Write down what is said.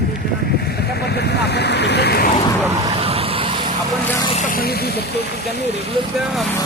कशा पद्धतीने आपण आपण त्यांना एक संदेश देऊ शकतो की त्यांनी रेग्युलर त्या.